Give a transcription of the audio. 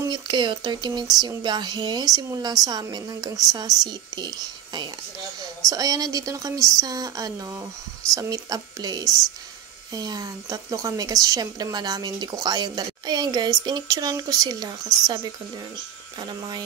Commute kayo, 30 minutes yung biyahe simula sa amin hanggang sa city. Ayan. So, ayan, nandito na kami sa, ano, sa meet-up place. Ayan, tatlo kami kasi syempre marami, hindi ko kayang dala. Ayan guys, pinicturan ko sila kasi sabi ko dun, para mga